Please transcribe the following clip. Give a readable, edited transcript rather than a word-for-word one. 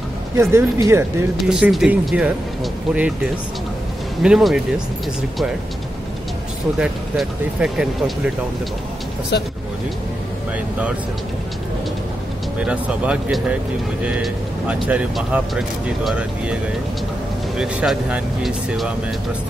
Yes, they will be here. They will be staying here for 8 days. Minimum 8 days is required so that the effect can percolate down the body. Sir. Modi, मैं इंदौर से हूँ। मेरा सौभाग्य है कि मुझे आचार्य महाप्रज्ञ जी द्वारा दिए गए वृक्षा ध्यान की सेवा में प्रस्तुत।